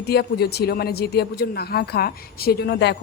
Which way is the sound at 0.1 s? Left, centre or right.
Left.